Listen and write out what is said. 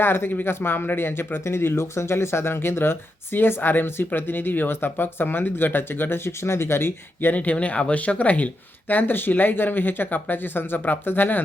आर्थिक विकास महामंडळ यांचे प्रतिनिधी, लोकसंचालित साधन केंद्र CSRMC प्रतिनिधी, व्यवस्थापक, संबंधित गटाचे गट शिक्षणाधिकारी यांनी ठेवणे आवश्यक राहील. त्यानंतर शिलाई गणवेशाच्या कापडाचे संच प्राप्त झाल्यानंतर.